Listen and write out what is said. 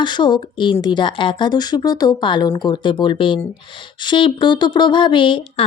ইন্দিরা একাদশী ব্রত পালন করতে বলবেন। সেই ব্রত প্রভাবে।